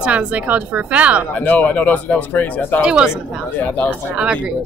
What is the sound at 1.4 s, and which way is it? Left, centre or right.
Speech, left.